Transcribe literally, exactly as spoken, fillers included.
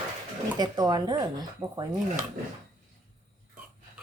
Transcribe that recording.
มีแต่ตอนเด้อนี่บ่ค่อยมีเนื้อ